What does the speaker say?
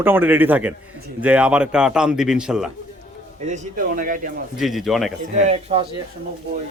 মোটামুটি রেডি থাকেন যে আবার একটা টান দিবে ইনশাল্লাহ। এই যে শীতের অনেক আইটেম আছে। জি জি জি অনেক আছে। হ্যাঁ, 180, 190।